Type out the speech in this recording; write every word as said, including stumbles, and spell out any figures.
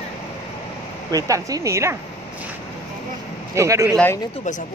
Weh, tan sini lah. Eh, kuih lainnya tu bahasa.